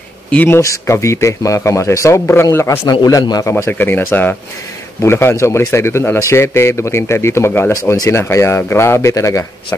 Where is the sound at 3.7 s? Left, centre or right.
Left.